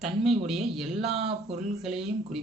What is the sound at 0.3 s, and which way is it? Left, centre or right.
Speech, centre.